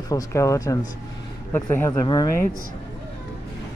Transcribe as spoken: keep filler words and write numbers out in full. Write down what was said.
Skeletons. Look, they have the mermaids.